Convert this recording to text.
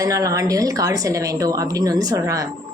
14 ஆண்டுகள் காடு செல்ல வேண்டும் அப்படின்னு வந்து சொல்கிறாங்க.